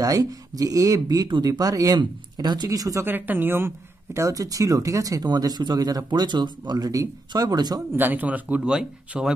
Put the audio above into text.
যায় যে a b to the power m। এটা হচ্ছে কি সূচকের একটা নিয়ম, এটা হচ্ছে ছিল, ঠিক আছে? তোমাদের সূচকে যারা পড়েছো অলরেডি, সবাই পড়েছো, জানি তোমরা গুড বয় সবাই।